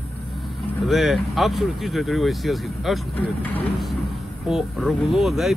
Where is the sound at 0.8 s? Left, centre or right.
Centre.